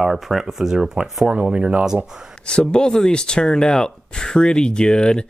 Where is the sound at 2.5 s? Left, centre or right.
Centre.